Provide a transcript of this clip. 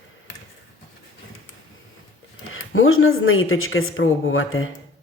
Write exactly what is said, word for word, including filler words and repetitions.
Можна з ниточки спробувати.